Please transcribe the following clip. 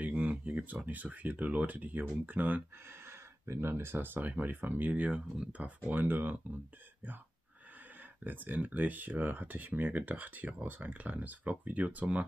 Hier gibt es auch nicht so viele Leute, die hier rumknallen. Wenn, dann ist das, sag ich mal, die Familie und ein paar Freunde. Und ja, letztendlich hatte ich mir gedacht, hieraus ein kleines Vlog-Video zu machen.